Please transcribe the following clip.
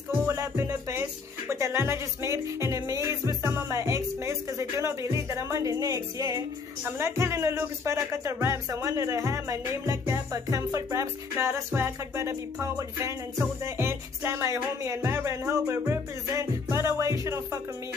School, I've been the best with the line I just made. Enemies with some of my ex-mates, cause they do not believe that I'm on the next, yeah. I'm not killing the looks, but I got the raps. I wanted to have my name like that, but comfort raps. Now that's why I could better be powered van until the end. Slam my homie and Myron Helper represent. By the way, you shouldn't fuck with me.